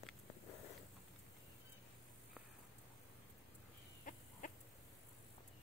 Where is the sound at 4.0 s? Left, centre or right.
Left.